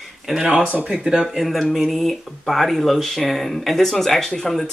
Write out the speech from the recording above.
And then I also picked it up in the mini body lotion. And this one's actually from the